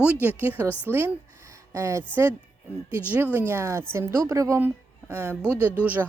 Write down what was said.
Будь-яких рослин це підживлення цим добривом буде дуже.